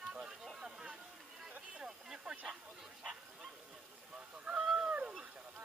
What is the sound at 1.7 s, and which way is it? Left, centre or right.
Speech, centre.